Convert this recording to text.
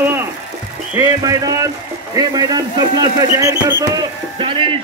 हे मैदान संपला असं जाहीर करतो. झाली.